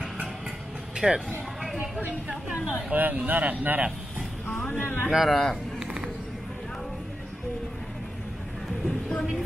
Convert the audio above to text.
Cat. 고양이 น่ารัก น่ารัก. น่ารัก.